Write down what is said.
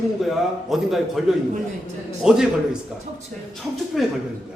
있는 거야? 어딘가에 걸려 있는 거야? 어디에 걸려 있을까? 척추에. 척추뼈에 걸려 있는 거야.